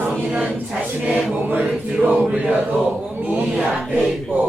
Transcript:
성인은 자신의 몸을 뒤로 물려도 몸이 앞에 있고.